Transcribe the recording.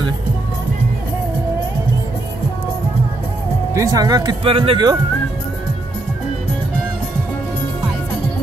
तुम्ही सांगा कितपर्यंत घेऊ?